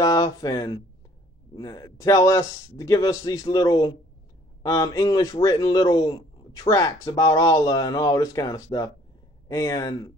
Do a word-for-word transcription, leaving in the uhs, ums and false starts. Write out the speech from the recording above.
And tell us, to give us these little um, English written little tracts about Allah and all this kind of stuff. And